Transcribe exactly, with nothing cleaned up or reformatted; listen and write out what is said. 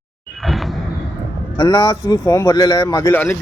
अण्णा, आज तुम्ही फॉर्म भरलेला आहे मागील अनेक.